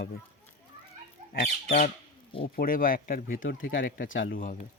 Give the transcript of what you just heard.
হবে, একটার ওপরে বা একটার ভেতর থেকে আরেকটা চালু হবে।